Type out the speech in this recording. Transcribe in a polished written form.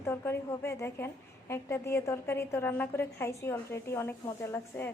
তরকারি হবে দেখেন, একটা দিয়ে তরকারি তো রান্না করে খাইছি অলরেডি, অনেক মজা লাগছে।